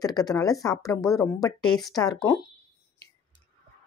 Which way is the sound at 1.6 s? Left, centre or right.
Centre.